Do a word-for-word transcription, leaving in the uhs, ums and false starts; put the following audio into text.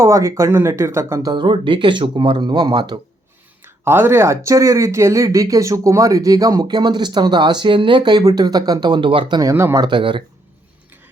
ಕಣ್ಣು ನೆಟ್ಟಿರ್ತಕ್ಕಂಥದ್ರು D K Shivakumar ಅನ್ನುವ ಮಾತು. ಆದರೆ ಅಚ್ಚರಿಯ ರೀತಿಯಲ್ಲಿ ಡಿ ಕೆ ಶಿವಕುಮಾರ್ ಇದೀಗ ಮುಖ್ಯಮಂತ್ರಿ ಸ್ಥಾನದ ಆಸೆಯನ್ನೇ ಕೈ ಬಿಟ್ಟಿರ್ತಕ್ಕಂಥ ಒಂದು ವರ್ತನೆಯನ್ನು ಮಾಡ್ತಾ ಇದ್ದಾರೆ.